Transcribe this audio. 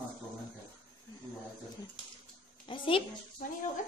ตัวมันแต่ อาซิบมานี่ลูก